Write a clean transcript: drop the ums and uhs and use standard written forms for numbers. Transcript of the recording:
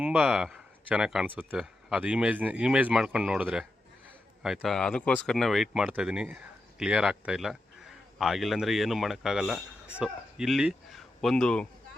ತುಂಬ ಚೆನ್ನಾಗಿ ಕಾಣಿಸುತ್ತೆ ಅದು ಇಮೇಜ್ ಮಾಡ್ಕೊಂಡು ನೋಡಿದ್ರೆ, ಆಯಿತಾ? ಅದಕ್ಕೋಸ್ಕರನೇ ವೆಯ್ಟ್ ಮಾಡ್ತಾಯಿದ್ದೀನಿ. ಕ್ಲಿಯರ್ ಆಗ್ತಾಯಿಲ್ಲ. ಆಗಿಲ್ಲ ಅಂದರೆ ಏನೂ ಮಾಡೋಕ್ಕಾಗಲ್ಲ. ಸೊ ಇಲ್ಲಿ ಒಂದು.